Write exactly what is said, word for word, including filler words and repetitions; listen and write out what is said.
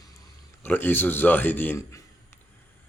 റഈസു സാഹിദീൻ.